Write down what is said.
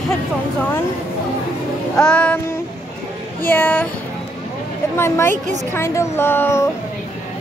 Headphones on. Yeah, if my mic is kind of low.